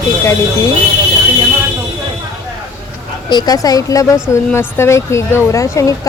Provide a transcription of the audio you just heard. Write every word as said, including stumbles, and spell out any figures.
ठिकाणी ती एका साईडला बसून मस्तपैकी गौरांश आणि.